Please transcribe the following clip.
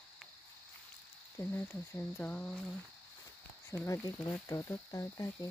Cho nên thằng sinh gió sợ là chỉ có chỗ tốt tới ta chỉ.